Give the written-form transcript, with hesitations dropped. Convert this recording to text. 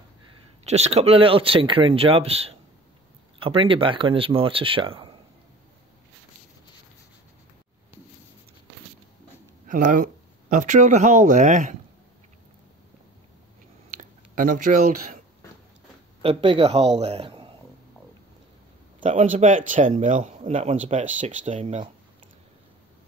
Just a couple of little tinkering jobs. I'll bring you back when there's more to show. Hello, I've drilled a hole there, and I've drilled a bigger hole there. That one's about 10 mil and that one's about 16 mil.